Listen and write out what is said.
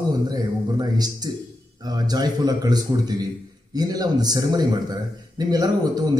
ಅಂದರೆ ಒಬ್ಬರನ್ನ ಎಷ್ಟು ಜಾಯ್ಫುಲ್ ಆಗಿ ಕಳಿಸ್ಕೊಡ್ತೀವಿ, ಏನೆಲ್ಲ ಒಂದು ಸೆರೆಮನಿ ಮಾಡ್ತಾರೆ. ನಿಮ್ಗೆಲ್ಲರಿಗೂ ಗೊತ್ತು, ಒಂದು.